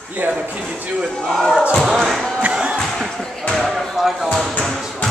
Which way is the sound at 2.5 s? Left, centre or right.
Right.